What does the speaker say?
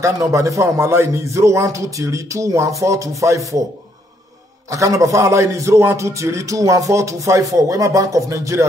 Account number ní fáwọn ọmọ aláìní 0123214254. Account number fáwọn aláìní 0123214254, Wema Bank of Nigeria.